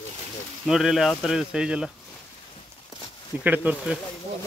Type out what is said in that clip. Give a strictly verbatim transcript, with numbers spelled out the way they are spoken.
ನೋಡ್ರಿ ಎಲ್ಲ ಯಾವ ಥರ ಇದೆ ಸೈಜ್ ಎಲ್ಲ. ಈ ಕಡೆ ತೋರಿಸ್ರಿ.